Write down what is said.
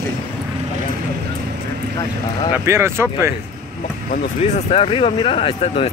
La piedra del Sope. Cuando subís hasta arriba, mira, ahí está donde.